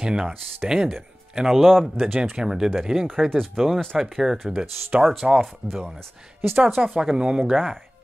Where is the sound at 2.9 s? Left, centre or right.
Centre.